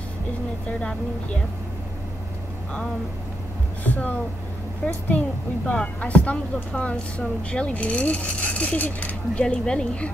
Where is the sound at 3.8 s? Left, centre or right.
Left.